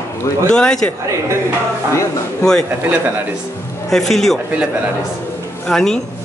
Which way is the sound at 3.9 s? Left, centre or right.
Centre.